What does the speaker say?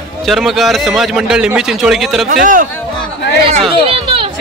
चर्मकार समाज मंडल लिम्बी चिंचोली की तरफ से। हाँ।